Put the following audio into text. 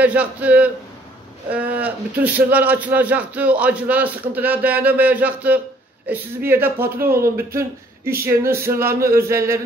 Bütün sırlar açılacaktı, o acılara, sıkıntılara dayanamayacaktık. Siz bir yerde patron olun, bütün iş yerinin sırlarını, özellerini.